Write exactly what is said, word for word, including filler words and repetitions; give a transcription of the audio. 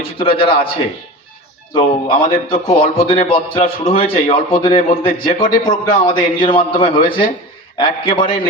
পরিচিতরা যারা আছে, তো আমাদের তো খুব অল্প দিনে পথ চলা শুরু হয়েছে। এই অল্প দিনের মধ্যে যে কটি প্রোগ্রাম আমাদের এনজিওর মাধ্যমে হয়েছে, একেবারে।